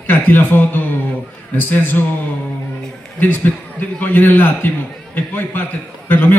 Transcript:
Scatti la foto, nel senso devi cogliere l'attimo e poi parte perlomeno.